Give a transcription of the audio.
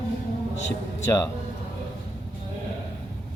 십자.